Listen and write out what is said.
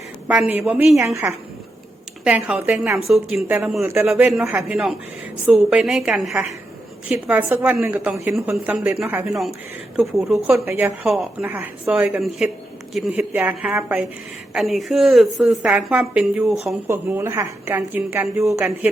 บ้านนี้บ่มีหยังค่ะ แต่งข้าวแต่งน้ำสู่กินแต่ละมื้อแต่ละเว็นเนาะค่ะพี่น้อง สู้ไปนำกันค่ะ คิดว่าสักวันหนึ่งก็ต้องเห็นผลสำเร็จเนาะค่ะพี่น้อง ทุกผู้ทุกคนก็อย่าท้อนะคะ ซอยกันเฮ็ดกินเฮ็ดอยากหาไป อันนี้คือสื่อสารความเป็นอยู่ของพวกหนูนะคะ การกินการอยู่การเฮ็ด